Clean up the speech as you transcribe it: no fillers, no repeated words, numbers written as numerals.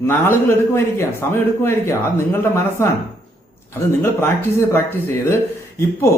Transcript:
നാളുകൾ എടുക്കുമായിരിക്കാം, സമയം എടുക്കുമായിരിക്കാം. അത് നിങ്ങളുടെ മനസ്സാണ്. അത് നിങ്ങൾ പ്രാക്ടീസ് ചെയ്ത് പ്രാക്ടീസ് ചെയ്ത് ഇപ്പോ.